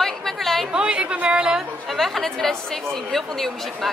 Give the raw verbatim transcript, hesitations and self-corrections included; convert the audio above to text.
Hoi, ik ben Carlijn. Hoi, ik ben Merle. En wij gaan in tweeduizend zeventien heel veel nieuwe muziek maken.